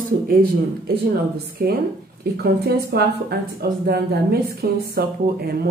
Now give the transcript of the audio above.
To aging of the skin. It contains powerful antioxidants that make skin supple and